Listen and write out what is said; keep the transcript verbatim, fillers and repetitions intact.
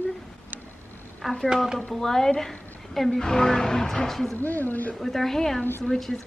After all the blood and before we touch his wound with our hands, which is